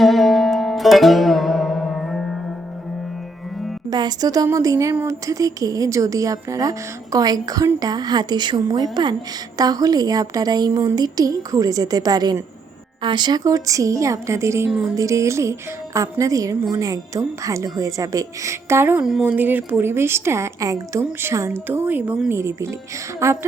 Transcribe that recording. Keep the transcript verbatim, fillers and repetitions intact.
ব্যস্ততম দিনের মধ্যে থেকে যদি আপনারা কয়েক ঘন্টা হাতে সময় পান, তাহলে আপনারা এই মন্দিরটি ঘুরে যেতে পারেন। আশা করছি আপনাদের এই মন্দিরে এলে আপনাদের মন একদম ভালো হয়ে যাবে, কারণ মন্দিরের পরিবেশটা একদম শান্ত এবং নিরিবিলি। আপনার।